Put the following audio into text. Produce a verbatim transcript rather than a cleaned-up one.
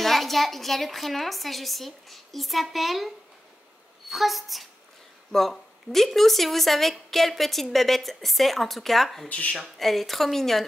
Il y, y, y a le prénom, ça je sais. Il s'appelle Frost. Bon, dites-nous si vous savez quelle petite bébête c'est en tout cas. Un petit chien. Elle est trop mignonne.